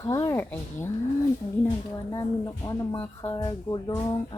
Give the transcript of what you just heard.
Car. Ayan, ang ginagawa namin noon ng mga car, gulong.